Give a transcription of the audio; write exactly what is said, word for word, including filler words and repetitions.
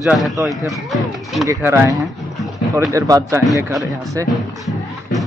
पूजा है तो इधर इनके घर आए हैं, थोड़ी देर बाद जाएंगे घर यहाँ से।